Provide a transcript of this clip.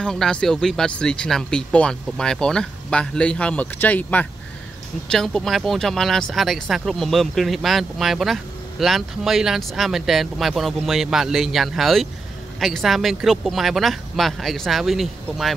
Honda CR-V បាទស៊េរីឆ្នាំ2000ពុកម៉ែបងប្អូនណាបាទលេងហើយមកខ្ចីបាទអញ្ចឹងពុកម៉ែបងប្អូនចង់បានឡានស្អាតឯកសារគ្រប់10000គ្រឿងនេះបានពុកម៉ែបងប្អូនណាឡានថ្មីឡានស្អាតមែនតើពុកម៉ែបងប្អូនពុកម៉ែបាទលេងយ៉ាន់ហើយឯកសារមានគ្រប់ពុកម៉ែបងណាបាទឯកសារវិញនេះពុកម៉ែ។